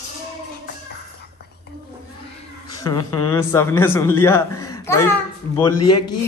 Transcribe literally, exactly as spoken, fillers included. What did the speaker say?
सबने सुन लिया भाई, बोल लिया कि।